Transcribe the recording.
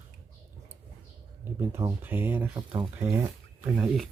นี่เป็นทองแท้นะครับ ทองแท้ไปไหนอีก